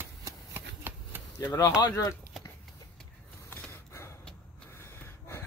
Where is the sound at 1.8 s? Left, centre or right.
Left.